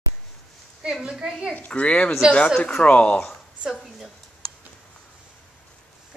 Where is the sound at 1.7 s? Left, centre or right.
Left.